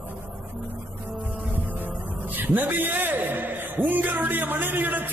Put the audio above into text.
நபியே, உங்களுடைய மனைவியிடத்தில்.